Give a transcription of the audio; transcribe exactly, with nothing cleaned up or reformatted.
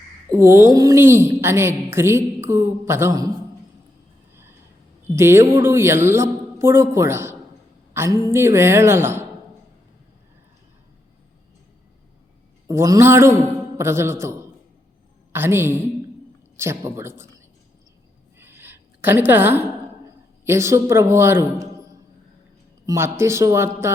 Omni అనే Greek పదం దేవుడు ఎల్లప్పుడూ కూడా అన్ని వేళల ఉన్నాడు ప్రజలతో అని చెప్పబడుతుంది. కనుక యేసు ప్రభువారు మత్తయి సువార్త.